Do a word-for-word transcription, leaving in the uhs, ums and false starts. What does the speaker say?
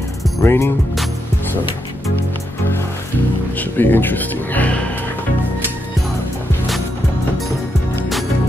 Raining, so should be interesting.